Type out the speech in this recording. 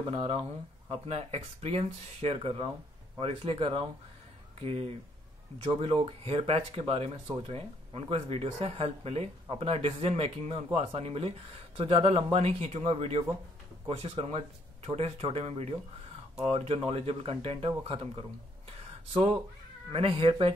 बना रहा हूँ, अपना एक्सपीरियंस शेयर कर रहा हूँ और इसलिए कर रहा हूँ कि जो भी लोग हेयर पैच के बारे में सोच रहे हैं उनको इस वीडियो से हेल्प मिले, अपना डिसीजन मेकिंग में उनको आसानी मिले। तो ज़्यादा लंबा नहीं खींचूंगा वीडियो को, कोशिश करूँगा छोटे से छोटे में वीडियो और जो नॉलेजेबल कंटेंट है वो ख़त्म करूँ। मैंने हेयर पैच